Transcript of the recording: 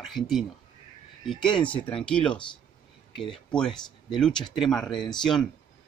Argentino. Y quédense tranquilos que después de Lucha Extrema Redención,